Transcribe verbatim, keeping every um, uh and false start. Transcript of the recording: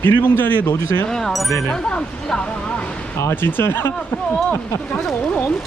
비닐봉다리에 넣어주세요. 네, 알았어. 네네. 다른 사람 주지 않아. 아, 진짜요? 아, 그럼. 그래서 오늘 엄청.